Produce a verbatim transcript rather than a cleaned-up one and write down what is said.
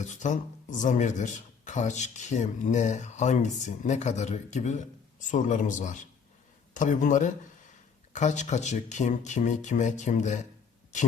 Tutan zamirdir. Kaç, kim, ne, hangisi, ne kadarı gibi sorularımız var. Tabi bunları kaç, kaçı, kim, kimi, kime, kimde, kim.